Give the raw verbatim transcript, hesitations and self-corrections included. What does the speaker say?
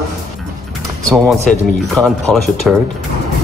Someone once said to me, you can't polish a turd.